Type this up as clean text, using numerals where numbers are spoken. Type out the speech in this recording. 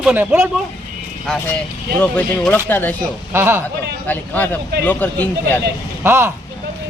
બને, બોલો બોલો. હા છે બ્રો ભાઈ, તમે ઓળખતા જ હશો. હા. આ તો ખાલી કાં બ્લોકર કિંગ છે આ તો. હા.